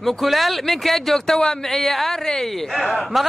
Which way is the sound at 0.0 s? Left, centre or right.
Centre.